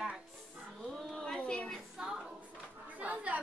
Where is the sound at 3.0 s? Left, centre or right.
Right.